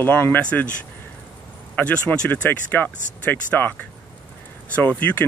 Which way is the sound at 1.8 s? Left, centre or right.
Centre.